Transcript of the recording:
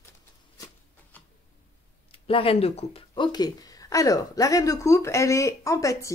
La reine de coupe. Ok. Alors, la reine de coupe, elle est empathique.